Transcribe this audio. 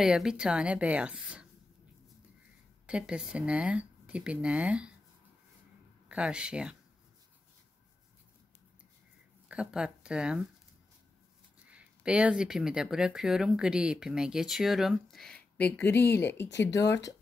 Buraya bir tane beyaz. Tepesine, dibine, karşıya. Kapattım. Beyaz ipimi de bırakıyorum. Gri ipime geçiyorum. Ve gri ile 2, 4,